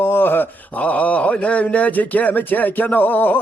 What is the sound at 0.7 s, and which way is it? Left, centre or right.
A man's voice, left.